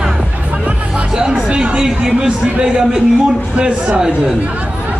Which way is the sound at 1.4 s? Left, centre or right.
Right.